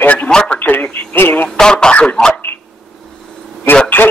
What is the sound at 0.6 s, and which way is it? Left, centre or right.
Radio, left.